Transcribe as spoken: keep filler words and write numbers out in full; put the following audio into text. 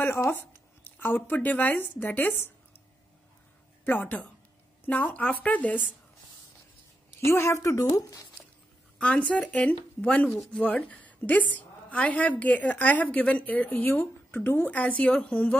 Of output device, that is plotter. Now after this you have to do answer in one word. This I have I have given you to do as your homework.